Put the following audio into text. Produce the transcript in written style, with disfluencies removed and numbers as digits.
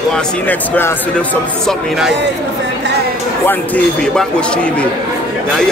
You want to see next class to do something in it. One TV, Backbush TV. Now.